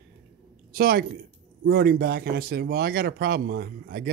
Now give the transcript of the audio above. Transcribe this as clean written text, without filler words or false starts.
So I wrote him back and I said, well, I got a problem.